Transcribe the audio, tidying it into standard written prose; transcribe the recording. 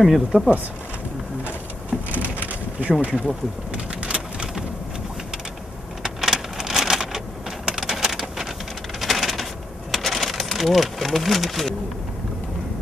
Это топаз. Причем очень плохой. О, помоги.